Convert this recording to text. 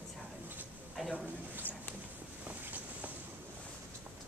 This happened. I don't remember exactly.